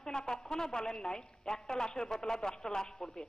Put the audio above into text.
হাসিনা কখনো বলেন নাই একটা লাশের বদলা 10টা লাশ পড়বে।